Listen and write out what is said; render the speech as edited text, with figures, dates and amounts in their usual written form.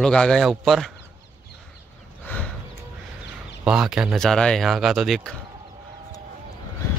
लोग आ गए हैं ऊपर। वाह क्या नज़ारा है यहाँ का तो देख।